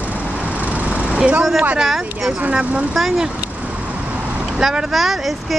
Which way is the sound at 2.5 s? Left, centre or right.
Right.